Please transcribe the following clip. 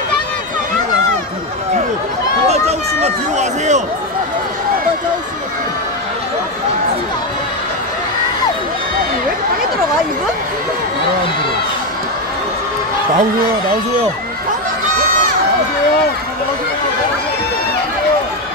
뒤로 가세요, 뒤로. 뒤로. 한 발자국씩만 뒤로 가세요. 한 발자국씩만 뒤로. 왜 이렇게 빨리 들어가, 이분? 바로 안 들어. 나오세요, 나오세요. 나오세요. 나오세요. 나오세요.